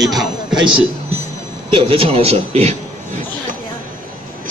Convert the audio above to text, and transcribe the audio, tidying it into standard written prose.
跑开始。对，我在唱老舍。耶。